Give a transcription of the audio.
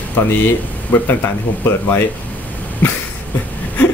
ตอนนี้เว็บต่างๆที่ผมเปิดไว้